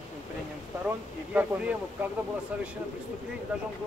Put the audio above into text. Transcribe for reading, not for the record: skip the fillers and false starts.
Прением сторон и как он Ефремов, когда было совершено преступление, даже он.